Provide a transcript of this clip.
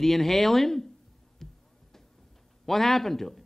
He inhale him? What happened to him?